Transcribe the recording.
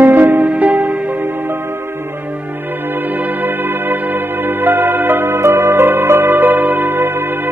(no speech)